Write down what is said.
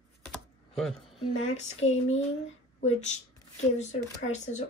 What? Max Gaming, which gives their prices.